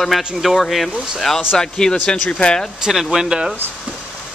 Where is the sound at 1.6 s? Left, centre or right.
Centre.